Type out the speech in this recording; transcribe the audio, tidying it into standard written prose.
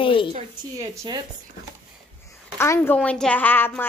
Tortilla chips. I'm going to have my